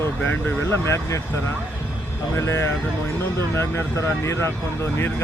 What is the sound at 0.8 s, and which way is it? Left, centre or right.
Speech, left.